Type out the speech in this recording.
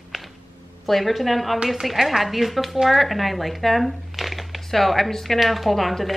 Flavor to them, obviously. I've had these before and I like them. So I'm just gonna hold on to this.